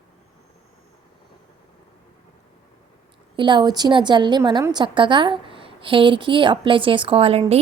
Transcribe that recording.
ఇలా వచ్చిన జెల్ని మనం చక్కగా హెయిర్కి అప్లై చేసుకోవాలండి.